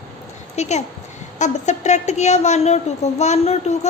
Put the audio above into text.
ठीक है। अब सब्ट्रैक्ट किया 1 और 2 को, 1 और 2 का।